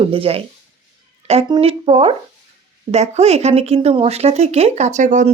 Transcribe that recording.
চলে যায়। 1 মিনিট পর দেখো এখানে কিন্তু মশলা থেকে কাঁচা গন্ধ।